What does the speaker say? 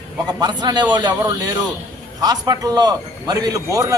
ఒక పర్సన్ అనేవాళ్ళు ఎవరు లేరు హాస్పిటల్లో. మరి వీళ్ళు బోర్న.